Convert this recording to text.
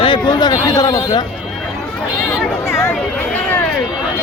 কোন জায়গা কি ধরা পড়ছে?